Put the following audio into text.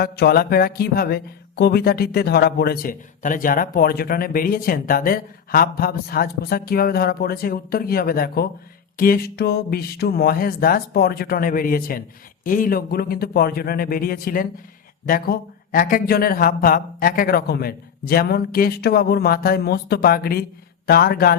চলাফেরা কিভাবে কবিতাটিতে ধরা পড়েছে? তাহলে যারা পর্যটনে বেরিয়েছেন তাদের হাব ভাব সাজ পোশাক কিভাবে ধরা পড়েছে? উত্তর কি হবে দেখো, কেষ্ট, বিষ্টু, মহেশ দাস পর্যটনে বেরিয়েছেন। এই লোকগুলো কিন্তু পর্যটনে বেরিয়েছিলেন। দেখো এক একজনের হাব ভাব এক এক রকমের। যেমন কেষ্টবাবুর মাথায় মস্ত পাগড়ি, তার গালে।